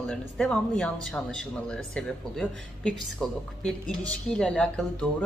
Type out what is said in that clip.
Devamlı yanlış anlaşılmalara sebep oluyor. Bir psikolog, bir ilişkiyle alakalı doğru